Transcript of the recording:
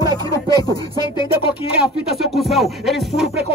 Aqui no peito, cê entendeu qual que é a fita, seu cuzão? Eles furam preconceito.